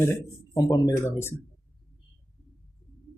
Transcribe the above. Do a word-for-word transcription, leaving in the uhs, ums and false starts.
মেরে কম্পাউন্ড মেরে দেওয়া হয়েছে।